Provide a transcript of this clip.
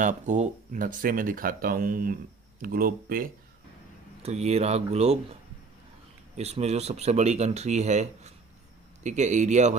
आपको नक्शे में दिखाता हूँ ग्लोब पे। तो ये रहा ग्लोब, इसमें जो सबसे बड़ी कंट्री है, ठीक है, एरिया।